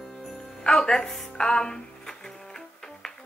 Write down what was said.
Oh, that's